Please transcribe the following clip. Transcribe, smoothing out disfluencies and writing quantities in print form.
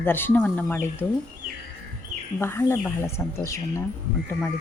ದರ್ಶನವನ್ನು ಮಾಡಿದ್ದು ಬಹಳ ಬಹಳ ಸಂತೋಷವನ್ನು ಉಂಟು ಮಾಡಿತು.